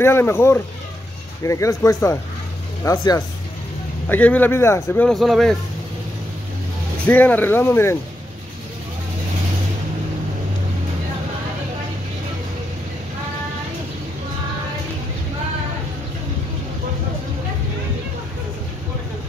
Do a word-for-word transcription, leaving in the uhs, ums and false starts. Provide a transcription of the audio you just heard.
Ríanle mejor. Miren, ¿qué les cuesta? Gracias. Hay que vivir la vida, se vive una sola vez. Sigan arreglando, miren.